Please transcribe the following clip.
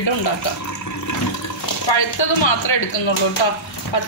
ഉണ്ടാക്കാം. പഴുത്തത് മാത്രമേ എടുക്കുന്നുള്ളൂ കേട്ടോ.